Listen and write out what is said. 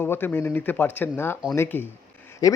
মতে মেনে নিতে পারছেন না অনেকেই। এ।